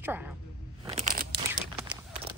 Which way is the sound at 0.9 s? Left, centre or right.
Right.